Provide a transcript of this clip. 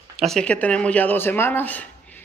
Así es que tenemos ya 2 semanas.